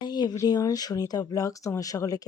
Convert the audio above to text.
Hi everyone, Sunita blogs তোমার সকলে।